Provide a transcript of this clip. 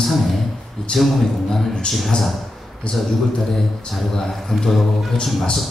3에 이 정음의 공간을 유치를 하자. 그래서 6월 달에 자료가 검토 요청이 왔었고.